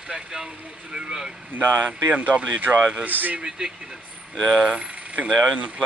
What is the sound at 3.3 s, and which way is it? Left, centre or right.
Speech, right.